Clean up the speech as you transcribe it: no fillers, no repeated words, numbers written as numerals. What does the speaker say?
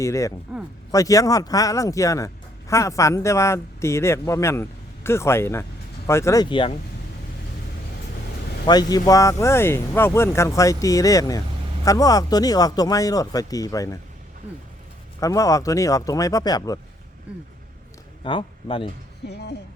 เลข ข่อยเถียงฮอดพระลังเทียน่ะ พระฝันแต่ว่าตีเลขบ่แม่นคือข่อยนะข่อยก็เลยเถียงข่อยสิบอกเลยเว้าเพื่อนคันข่อยตีเลขเนี่ยคันว่าออกตัวนี้ออกตัวใหม่โลดข่อยตีไปนะ คันว่าออกตัวนี้ออกตัวใหม่ปั๊บแป๊บโลด เอ้าบัดนี้